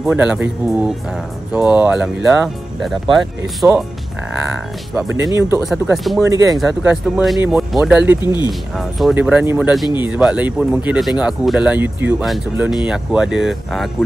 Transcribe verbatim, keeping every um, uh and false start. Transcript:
Pun dalam Facebook. Ha, so alhamdulillah dah dapat. Esok ha, sebab benda ni untuk satu customer ni geng. Satu customer ni modal dia tinggi. Ha, so dia berani modal tinggi sebab lagi pun mungkin dia tengok aku dalam YouTube kan. Sebelum ni aku ada ha, aku.